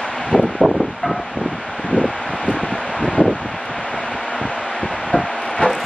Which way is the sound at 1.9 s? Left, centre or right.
Centre.